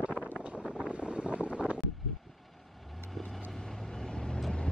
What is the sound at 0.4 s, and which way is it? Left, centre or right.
Vehicle, right.